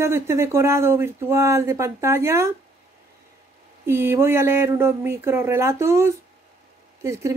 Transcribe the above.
Este decorado virtual de pantalla y voy a leer unos microrrelatos que escribí.